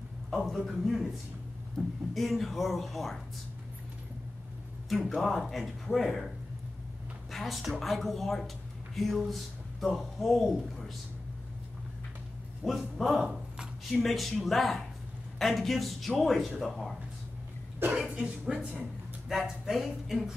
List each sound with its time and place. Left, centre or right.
0.4 s speech: centre
2.1 s speech: centre
5.1 s a woman's voice: centre
12.6 s speech: centre
17.9 s speech: centre
19.3 s speech: centre